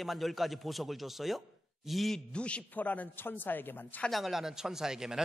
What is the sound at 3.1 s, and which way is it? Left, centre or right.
Speech, left.